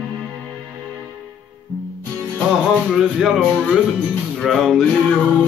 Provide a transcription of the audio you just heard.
100 yellow ribbons round the